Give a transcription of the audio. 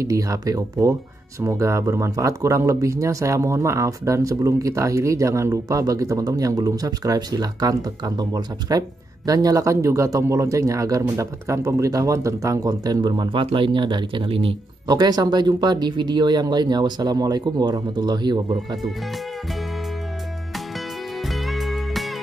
Di HP Oppo. Semoga bermanfaat. Kurang lebihnya saya mohon maaf. Dan sebelum kita akhiri, jangan lupa bagi teman-teman yang belum subscribe, silahkan tekan tombol subscribe dan nyalakan juga tombol loncengnya agar mendapatkan pemberitahuan tentang konten bermanfaat lainnya dari channel ini. Oke, sampai jumpa di video yang lainnya. Wassalamualaikum warahmatullahi wabarakatuh.